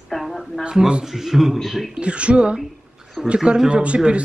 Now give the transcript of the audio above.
Ты чё? Тебе кормить вообще.